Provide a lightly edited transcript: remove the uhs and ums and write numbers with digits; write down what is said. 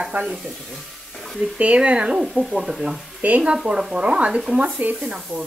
தக்காளியை சேர்த்துக்கலாம். இதுக்கு தேவையான அளவு உப்பு போட்டுக்கலாம். தேங்காய் போட போகிறோம், அதுக்குமா சேர்த்து நான் போடுறேன்.